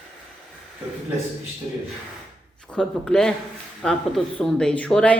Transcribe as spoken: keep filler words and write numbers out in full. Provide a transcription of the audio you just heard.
Köpükle sıkıştırıyor. Köpükle kapı tutsun değil. Şurayı.